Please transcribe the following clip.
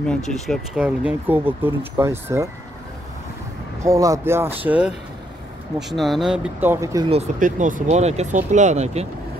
Yil ishlab chiqarilgan Cobalt 4-pozitsiya. Holati yaxshi. Mashinani bitta orqa крыло si, пятно si bor aka, sotiladi aka.